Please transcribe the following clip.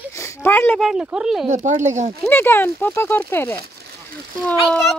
ಪಾಡ್ಲೆ ಪಾಡ್ಲೆ ಕೊರ್ಲೆ. ಪಾಡ್ಲೆ. ಇನ್ನೇ ಗಾನ್ ಪಪ್ಪ ಕೊರ್ಪೇರೆ.